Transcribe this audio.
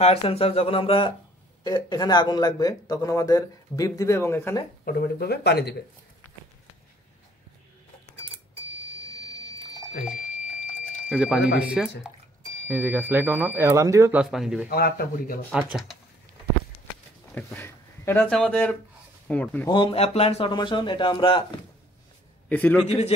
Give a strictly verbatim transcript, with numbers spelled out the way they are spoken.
Fire sensor, যখন আমরা এখানে আগুন লাগবে তখন আমাদের বিপ দিবে এবং এখানে অটোমেটিকভাবে পানি দিবে। এই যে পানি দিচ্ছে, এই যে gas light on, alarm দিবে প্লাস পানি দিবে। আমার আটটা পুরি গেল। আচ্ছা, এটা হচ্ছে আমাদের home appliance automation. এটা আমরা এসি লোড। পৃথিবীর।